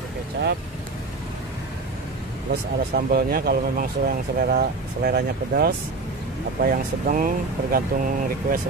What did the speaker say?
Kecap. Plus ada sambalnya kalau memang yang seleranya pedas, apa yang sedang tergantung request.